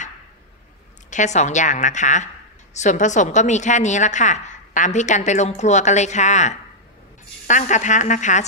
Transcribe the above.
แค่2อย่างนะคะ ส่วนผสมก็มีแค่นี้ละค่ะ ตามพี่กันไปลงครัวกันเลยค่ะ ตั้งกระทะนะคะ